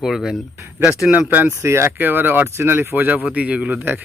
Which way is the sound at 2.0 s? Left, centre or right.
Right.